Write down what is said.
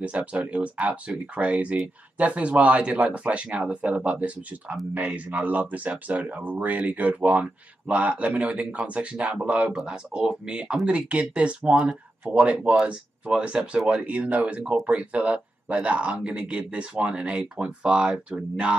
This episode, it was absolutely crazy. Definitely as well, I did like the fleshing out of the filler, but this was just amazing. I love this episode, a really good one. Like, let me know what you think in the comment section down below, but that's all for me. I'm going to give this one for what it was, for what this episode was, even though it was incorporating filler like that, I'm going to give this one an 8.5 to a 9.